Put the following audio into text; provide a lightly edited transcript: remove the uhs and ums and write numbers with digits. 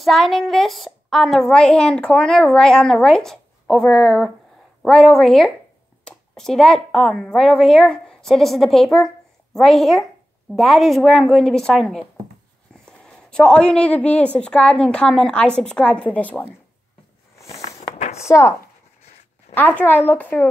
Signing this on the right-hand corner, right on the right, right over here. See that? Right over here. See, this is the paper. Right here. That is where I'm going to be signing it. So all you need to be is subscribed and comment, I subscribe for this one. So, after I look through